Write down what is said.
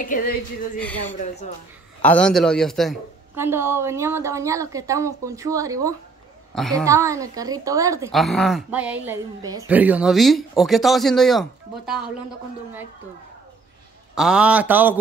Que ese bichito sí es sabroso. ¿A dónde lo vio usted? Cuando veníamos de bañar, los que estábamos con Chuar y vos. Ajá. Que estaba en el carrito verde. Ajá. Vaya, ahí le di un beso. Pero yo no vi. ¿O qué estaba haciendo yo? Vos estabas hablando con don Héctor. Ah, estaba